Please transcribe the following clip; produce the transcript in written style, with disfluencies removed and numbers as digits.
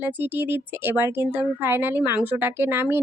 ছিটিয়ে দিচ্ছে। এবার কিন্তু আমি ফাইনালি মাংসটাকে নামিয়ে।